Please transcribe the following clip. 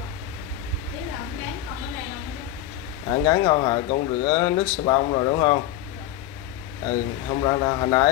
Ý là con gắn con nó ra không? À, gắn con hả? Con rửa nước xà bông rồi đúng không? Ừ, không ra đâu. Hồi nãy.